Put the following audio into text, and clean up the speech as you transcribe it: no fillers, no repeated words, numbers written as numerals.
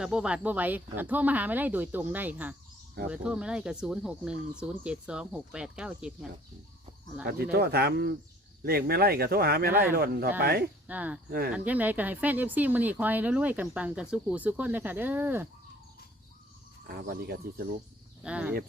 ก็บ่หวาดบ่ไหว ครับ อันโทรมาหาแม่ไร่โดยตรงได้ค่ะ ครับ เบอร์โทรแม่ไร่ก็0610726897ค่ะ ครับ เอาล่ะ คันสิโทรถามเลขแม่ไร่ก็โทรหาแม่ไร่โลดต่อไป จ้า เออ อันจังไดก็ให้แฟน FC มื้อนี้คอยรวยๆกันปังกันสุขูสุคนเด้อค่ะเด้อ วันนี้ก็ที่สรุป จ้า ให้